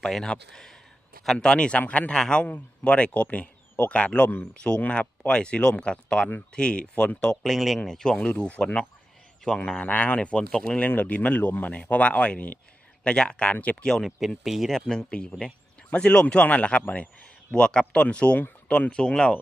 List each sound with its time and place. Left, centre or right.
0.0 s speech: centre; by 2.1 s left
2.1 s speech: centre
2.4 s speech: left
7.4 s speech: centre
7.8 s speech: centre
8.3 s speech: left
9.9 s speech: left
10.8 s speech: left
13.8 s speech: centre
14.2 s speech: centre
14.7 s speech: centre
15.1 s speech: left
16.2 s speech: left